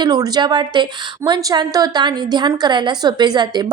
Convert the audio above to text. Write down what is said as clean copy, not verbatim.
ऊर्जा वाढते, मन शांत होतं आणि ध्यान करायला सोपे जाते.